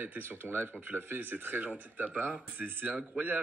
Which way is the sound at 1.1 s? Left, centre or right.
Right.